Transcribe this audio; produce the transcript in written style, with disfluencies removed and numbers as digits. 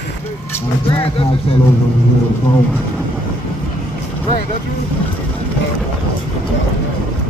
And a car fell over in the road. Right, that's you.